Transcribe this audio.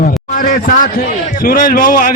हमारे साथ है. सूरज भाऊ.